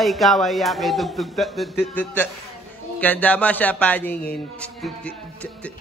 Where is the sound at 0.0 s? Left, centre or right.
Centre.